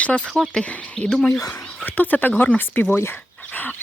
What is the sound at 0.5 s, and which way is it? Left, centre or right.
Speech, centre.